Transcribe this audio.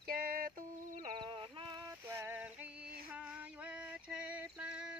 Ces tub los hlob tuaj nqi ho yuav tshaib plab.